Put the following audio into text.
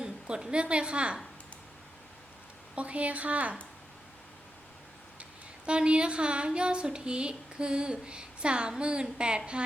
กดเลือกเลยค่ะ โอเคค่ะ ตอนนี้นะคะยอดสุทธิคือ 38,000